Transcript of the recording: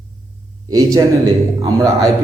এই চ্যানেলে আমরা আইপি।